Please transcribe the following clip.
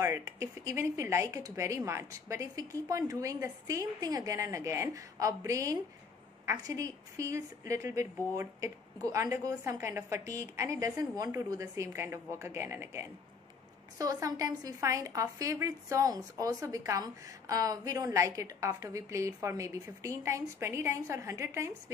Work, even if we like it very much, but if we keep on doing the same thing again and again, our brain actually feels a little bit bored. It undergoes some kind of fatigue and it doesn't want to do the same kind of work again and again. So sometimes we find our favorite songs also become, we don't like it after we play it for maybe 15 times, 20 times or 100 times.